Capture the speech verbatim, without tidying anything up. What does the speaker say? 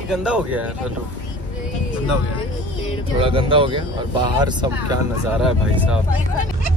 गंदा हो गया है सनरूफ, गंदा हो गया, थोड़ा गंदा हो गया। और बाहर सब क्या नज़ारा है भाई साहब।